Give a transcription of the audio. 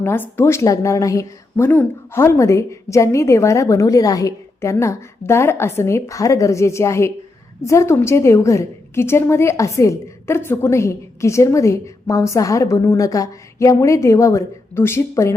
आपणास दोष लागणार नाही. म्हणून हॉलमध्ये ज्यांनी देवारा बनवलेला आहे त्यांना दार असणे फार गरजेचे आहे. जर तुमचे देवघर किचनमध्ये असेल तर चुकूनही किचनमध्ये मांसाहार बनवू नका. यामुळे देवावर दूषित परिणाम.